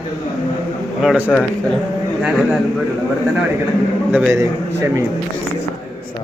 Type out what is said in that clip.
നിങ്ങളെവിടെ സ്ഥലം? ഞാൻ നിലമ്പൂരുള്ള, ഇവിടെ തന്നെ പഠിക്കണം. എന്താ പേര്? ഷമീം.